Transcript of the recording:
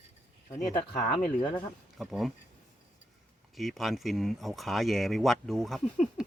ตอนนี้ตะขาไม่เหลือแล้วครับ ครับผม ขี่พานฟินเอาขาแย่ไปวัดดูครับ